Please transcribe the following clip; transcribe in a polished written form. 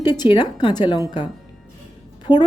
চেরা কাঁচা লঙ্কা। ফোড়ন।